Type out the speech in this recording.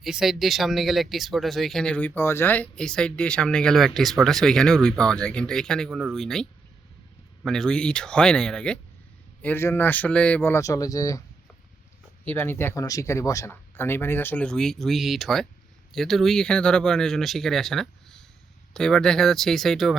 এই সাইড দিয়ে সামনে গেলে একটি স্পট আছে, ওইখানে রুই পাওয়া যায়। এই সাইড দিয়ে সামনে গেলেও একটা স্পট আছে, ওইখানেও রুই পাওয়া যায়, কিন্তু এখানে কোনো রুই নাই, মানে রুই ইট হয় নাই এর আগে। এর জন্য আসলে বলা চলে যে এই পানিতে এখনও শিকারি বসে না, কারণ এই পানিতে আসলে রুই রুই হিট হয়। যেহেতু রুই এখানে ধরা পড়ানোর জন্য শিকারি আসে না। তো এবার দেখা যাচ্ছে এই সাইডেও।